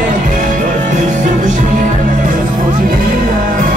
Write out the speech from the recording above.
Läuft nicht so geschmiert, es motiviert.